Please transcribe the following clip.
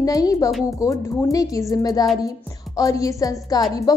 नई बहू को ढूंढने की जिम्मेदारी। और ये संस्कारी बहू।